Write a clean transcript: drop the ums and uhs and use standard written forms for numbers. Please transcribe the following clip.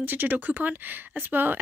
Digital coupon as well.